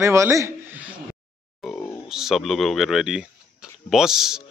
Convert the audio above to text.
वाले सब लोग हो गए रेडी। बॉस।